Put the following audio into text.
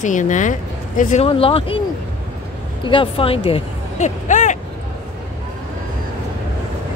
Seeing that. Is it online? You gotta find it.